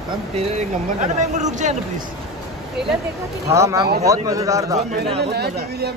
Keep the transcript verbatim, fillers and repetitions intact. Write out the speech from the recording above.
Ma'am, trailer एक number. Madam, एक minute रुक जाए ना प्लीज। ट्रेलर देखा कि नहीं? हाँ मैम, बहुत मजेदार था। मैंने ना नया टीवी लिया।